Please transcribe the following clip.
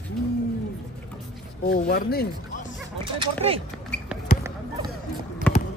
Oh, warning. 4-3.